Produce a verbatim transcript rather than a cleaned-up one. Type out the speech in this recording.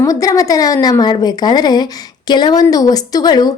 ಸಮುದ್ರ ಮಥನವನ್ನು ಮಾಡಬೇಕಾದ್ರೆ ಕೆಲವೊಂದು ವಸ್ತುಗಳು.